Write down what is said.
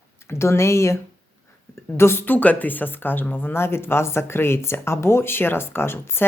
до неї достукатися, скажімо, вона від вас закриється. Або, ще раз кажу, це